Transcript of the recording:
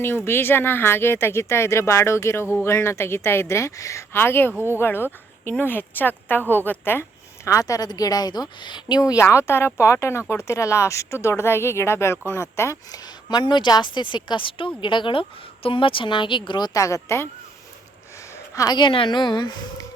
ನೀವು ಬೀಜನ ಹಾಗೆ ತೆಗಿತಾ ಇದ್ದರೆ, ಬಾಡೋಗಿರೋ ಹೂಗಳನ್ನ ತೆಗಿತಾ ಇದ್ದರೆ ಹಾಗೆ ಹೂಗಳು ಇನ್ನೂ ಹೆಚ್ಚಾಗ್ತಾ ಹೋಗುತ್ತೆ. ಆ ಥರದ ಗಿಡ ಇದು. ನೀವು ಯಾವ ಥರ ಪಾಟನ್ನು ಕೊಡ್ತೀರಲ್ಲ, ಅಷ್ಟು ದೊಡ್ಡದಾಗಿ ಗಿಡ ಬೆಳ್ಕೊಳತ್ತೆ. ಮಣ್ಣು ಜಾಸ್ತಿ ಸಿಕ್ಕಷ್ಟು ಗಿಡಗಳು ತುಂಬ ಚೆನ್ನಾಗಿ ಗ್ರೋತ್ ಆಗುತ್ತೆ. ಹಾಗೆ ನಾನು.